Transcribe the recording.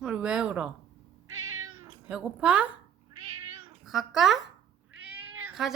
우리 왜 울어? 배고파? 갈까? 가자.